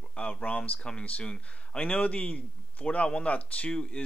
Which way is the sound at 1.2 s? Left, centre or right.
Left.